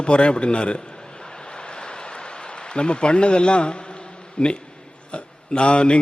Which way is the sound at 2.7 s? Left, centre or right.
Left.